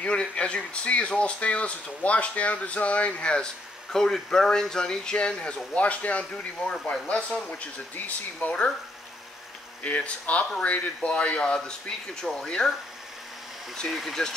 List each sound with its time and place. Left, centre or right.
0.0 s speech: left
3.9 s speech: centre
7.9 s speech: left
9.8 s speech: left
13.8 s speech: centre